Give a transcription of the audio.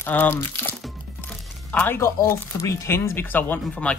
I got all three tins because I want them for my